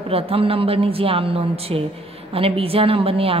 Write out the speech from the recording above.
પ્રથમ નંબરની જે આમ નોંધ છે અને બીજા નંબરની આમ.